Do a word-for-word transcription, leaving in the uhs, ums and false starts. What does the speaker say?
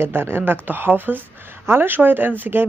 جدا انك تحافظ على شوية انسجام.